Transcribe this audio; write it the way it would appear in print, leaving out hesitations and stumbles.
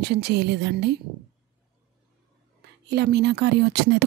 Mention చేయలేదండి. ఇలా మీనాకారి వచ్చిందైతే.